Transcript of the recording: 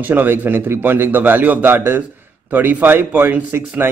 Of x and 3.6, the value of that is 35.69.